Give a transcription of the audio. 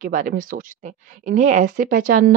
के बारे में सोचते हैं। इन्हें ऐसे पहचानना।